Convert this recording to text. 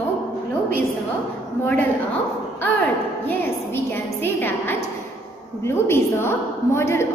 Globe is a model of Earth. Yes, we can say that globe is a model.